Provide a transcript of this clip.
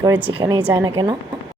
করে যেখানেই যায় না কেন।